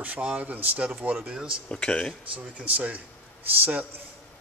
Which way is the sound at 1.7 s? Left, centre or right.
Centre.